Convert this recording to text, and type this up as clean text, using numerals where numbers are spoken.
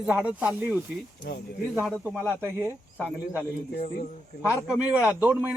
झाडं चालली होती, ही झाडं तुम्हाला आता हे चांगली झालेली दिसतील फार कमी वेळात, 2 महिने.